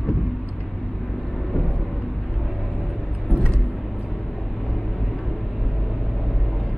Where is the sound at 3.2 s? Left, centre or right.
Left.